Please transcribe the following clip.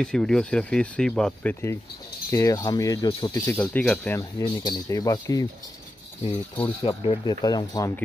इसी वीडियो सिर्फ इसी बात पे थी कि हम ये जो छोटी सी गलती करते हैं ना, ये नहीं करनी चाहिए। बाकी थोड़ी सी अपडेट देता जाऊँ फार्म की।